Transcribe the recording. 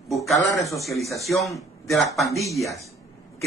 Buscar la resocialización de las pandillas que